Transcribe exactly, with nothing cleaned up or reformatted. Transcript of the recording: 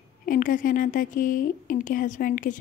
इनका कहना था कि इनके हस्बैंड के।